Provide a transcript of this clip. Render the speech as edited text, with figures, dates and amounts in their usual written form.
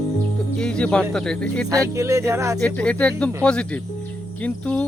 তো এই যে বার্তাটা, এটা সাইকেলে যারা আছে এটা একদম পজিটিভ, কিন্তু।